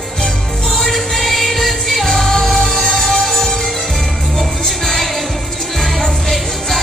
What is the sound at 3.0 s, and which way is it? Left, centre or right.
Music, centre.